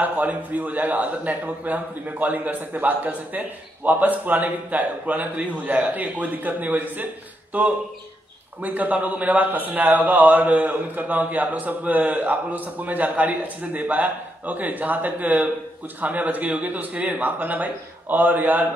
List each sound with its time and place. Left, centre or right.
0.0 s a man's voice: right